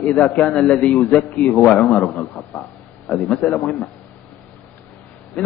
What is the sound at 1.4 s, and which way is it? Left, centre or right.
A man's voice, left.